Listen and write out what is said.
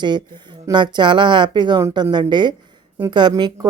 నాకు చాలా హ్యాపీగా ఉంటుందండి. ఇంకా మీకు.